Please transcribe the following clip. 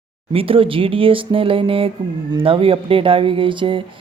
મિત્રો, જીડીએસને લઈને એક નવી અપડેટ આવી ગઈ છે.